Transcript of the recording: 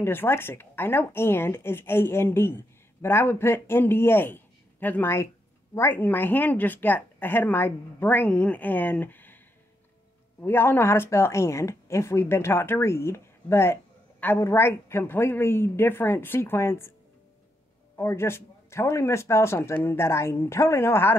Dyslexic. I know and is A-N-D, but I would put N-D-A because my writing, my hand just got ahead of my brain, and we all know how to spell and if we've been taught to read, but I would write completely different sequence or just totally misspell something that I totally know how to